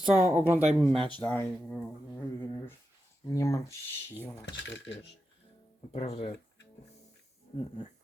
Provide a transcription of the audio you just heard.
Co, oglądajmy mecz dalej. Nie mam sił na ciebie już. Naprawdę.